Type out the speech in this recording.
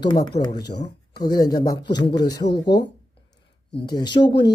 에도막부라고 그러죠. 거기다 이제 막부 정부를 세우고 이제 쇼군이